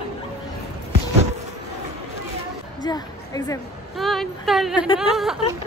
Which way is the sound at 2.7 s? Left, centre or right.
Centre.